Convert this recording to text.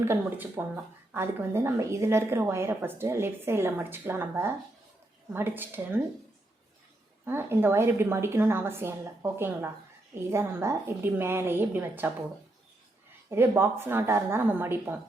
கண் முடிச்சு போடணும். அதுக்கு வந்து நம்ம இதில் இருக்கிற ஒயரை ஃபஸ்ட்டு லெஃப்ட் சைடில் மடிச்சுக்கலாம். நம்ம மடிச்சுட்டு இந்த ஒயர் இப்படி மடிக்கணும்னு அவசியம் இல்லை, ஓகேங்களா? இதை நம்ம இப்படி மேலேயே இப்படி வச்சா போதும். இதுவே பாக்ஸ் நாட்டாக இருந்தால் நம்ம மடிப்போம்.